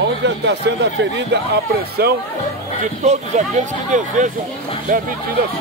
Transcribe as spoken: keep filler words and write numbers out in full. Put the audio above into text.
Onde está sendo aferida a pressão de todos aqueles que desejam, né, medir a sua.